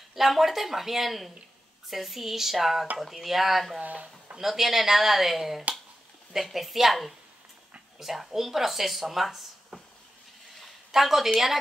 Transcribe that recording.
La muerte es más bien sencilla, cotidiana, no tiene nada de especial. O sea, un proceso más. Tan cotidiana.